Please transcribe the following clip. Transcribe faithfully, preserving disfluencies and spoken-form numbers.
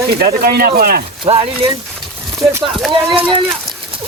સીધા જ કઈ નાખવાના. વાળી લઈને. લે, લે, લે, લે.